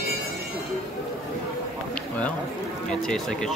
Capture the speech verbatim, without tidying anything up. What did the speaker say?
Well, it tastes like it.